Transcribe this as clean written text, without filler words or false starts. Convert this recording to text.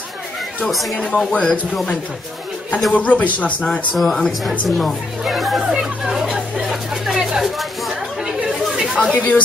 Don't sing any more words, we go mental. And they were rubbish last night, so I'm expecting more. I'll give you a